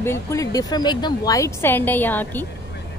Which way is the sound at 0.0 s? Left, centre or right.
Centre.